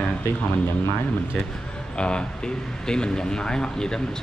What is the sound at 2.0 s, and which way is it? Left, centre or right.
Speech, centre.